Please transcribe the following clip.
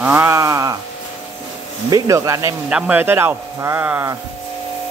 Biết được là anh em mình đam mê tới đâu.